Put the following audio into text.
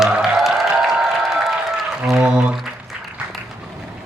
어,